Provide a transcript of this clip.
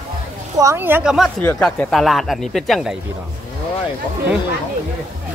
ของอีหยังก็มาถืกคักแต่ตลาดอันนี้เป็นจังใดพี่น้อง โอ้ย ของดี ของดี